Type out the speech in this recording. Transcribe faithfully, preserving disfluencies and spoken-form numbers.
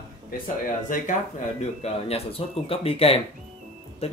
Cái sợi dây cáp được nhà sản xuất cung cấp đi kèm. Tức